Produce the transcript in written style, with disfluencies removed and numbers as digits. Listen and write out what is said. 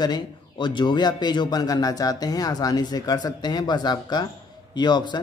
करें और जो भी आप पेज ओपन करना चाहते हैं आसानी से कर सकते हैं। बस आपका ये ऑप्शन।